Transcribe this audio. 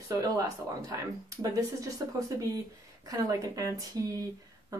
So it'll last a long time. But this is just supposed to be kind of like an anti